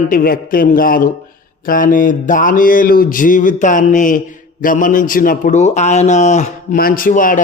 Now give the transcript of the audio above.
వ్యక్తి ఏం కాదు. కానీ దానియేలు జీవితాన్ని గమనించినప్పుడు ఆయన మంచివాడు.